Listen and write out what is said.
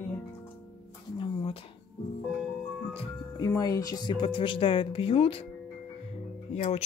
Вот. И мои часы подтверждают, бьют. Я очень